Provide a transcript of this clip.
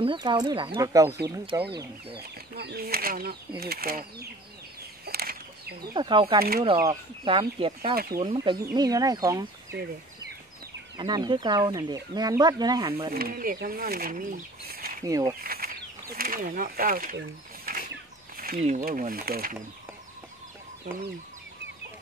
คือเก่านี่แหละเนาะ ก็ 90 คือเก่าอยู่ เนาะ มีคือเก่าเนาะ นี่คือเก่า มันก็เข้ากันอยู่ดอก 37 90 มันก็มีอยู่ในของ นี่เด้ อันนั้นคือเก่านั่นเด้ แม่นเบิดอยู่ในหั้นเบิด นี่เลขคำนวณก็มี มีบ่ นี่แหละเนาะ 90 มีบ่เหมือน 90 บ่มี